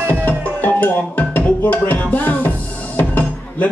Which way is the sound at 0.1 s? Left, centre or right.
Left.